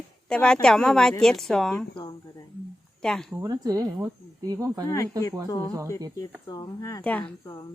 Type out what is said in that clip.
แต่ว่าเจ้ามาว่า72 สองก็ได้ จ้ะ ผมก็นั่นซื้อได้เห็นว่าตีความฝัน 5 แต่ผัว 7 2 ซื้อ27 7 7 2 5 จ้ะ 3 2